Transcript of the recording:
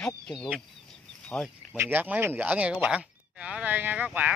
Hóc chừng luôn. Thôi mình gác máy mình gỡ nghe các bạn. Ở đây nha các bạn.